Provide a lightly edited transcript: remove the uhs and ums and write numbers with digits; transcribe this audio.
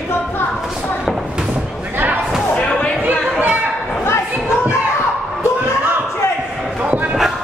Get away from there. Don't let up, Chase. Don't let up.